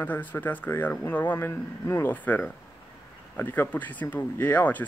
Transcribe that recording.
Sufletească, iar unor oameni nu-l oferă. Adică pur și simplu ei au acest